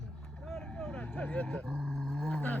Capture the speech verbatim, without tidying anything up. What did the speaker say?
Yeter.